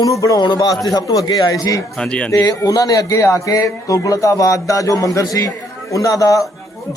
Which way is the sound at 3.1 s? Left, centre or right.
Left.